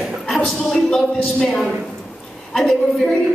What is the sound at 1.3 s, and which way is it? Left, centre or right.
A woman's voice, centre.